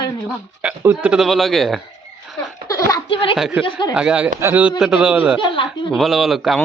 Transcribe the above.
উত্তরটা তো বলো আগে। আগে আগে আগে উত্তরটা তো বলো, বলো বলো।